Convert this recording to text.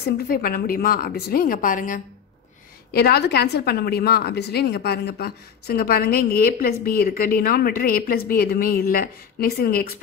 Simplify பண்ண முடியுமா அப்படி சொல்லி நீங்கள் பாருங்கள். ஏதாவது கேன்சல் பண்ண முடியுமா அப்படி சொல்லி நீங்கள் பாருங்கப்பா. ஸோ இங்கே பாருங்கள், இங்கே ஏ ப்ளஸ் பி இருக்குது, denominator A plus B எதுவுமே இல்லை. நெக்ஸ்ட் இங்கே எக்ஸ்.